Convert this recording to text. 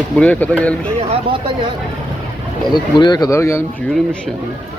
Buraya kadar gelmiş. Balık buraya kadar gelmiş, yürümüş yani.